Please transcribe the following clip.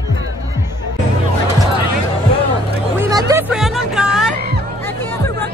We met this random guy, and he has a